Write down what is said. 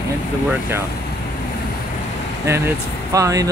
End the workout. And it's finally.